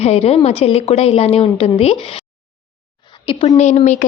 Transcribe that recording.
Hair. మా చెల్లికి కూడా ఇలానే ఉంటుంది. ఇప్పుడు నేను మీకు